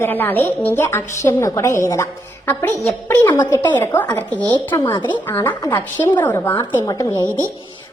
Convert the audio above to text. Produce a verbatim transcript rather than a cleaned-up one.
விரலாலே நீங்க அக்ஷயம்னு கூட எழுதலாம். அப்படி எப்படி நம்ம கிட்ட இருக்கோ அதற்கு ஏற்ற மாதிரி. ஆனா அந்த அக்ஷயம்ங்கிற ஒரு வார்த்தை மட்டும் எழுதி.